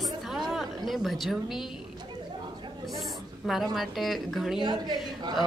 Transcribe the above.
આસ્થાને ભજવવી મારા માટે ઘણી.